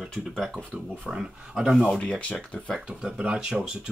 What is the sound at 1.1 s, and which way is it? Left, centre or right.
Speech, centre.